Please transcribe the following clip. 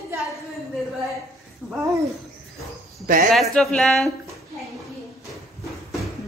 Bye. Best of luck. Thank you.